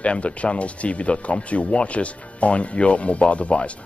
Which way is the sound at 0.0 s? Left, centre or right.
Left.